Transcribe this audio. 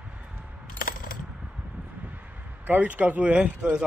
Kávička tu je, to je.